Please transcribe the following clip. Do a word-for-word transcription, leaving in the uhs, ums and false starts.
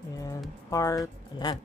Ayan, heart. Ayan.